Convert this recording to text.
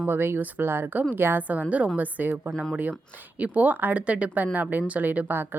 ரொம்பவே யூஸ்ஃபுல்லாக இருக்கும். கேஸை வந்து ரொம்ப சேவ் பண்ண முடியும். இப்போது அடுத்த டிப் என்ன அப்படின்னு சொல்லிட்டு பார்க்கலாம்.